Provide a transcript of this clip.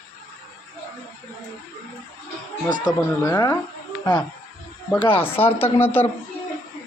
मस्त बनवलं. हा, बघा, सार्थकनं तर.